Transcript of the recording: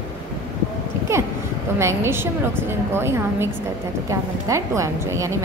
ठीक है, तो मैग्नीशियम और ऑक्सीजन को यहाँ मिक्स करते हैं तो क्या बनता है, 2 Mg, यानी।